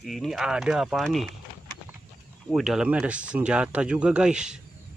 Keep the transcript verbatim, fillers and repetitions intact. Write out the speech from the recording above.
Ini ada apa nih? Wih, dalamnya ada senjata juga guys.